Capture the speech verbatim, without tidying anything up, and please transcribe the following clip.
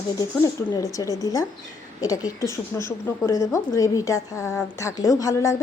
দেখুন একটু নেড়ে চেড়ে দিলাম। এটাকে একটু শুকনো শুকনো করে দেবো, গ্রেভিটা থাকলেও ভালো লাগবে।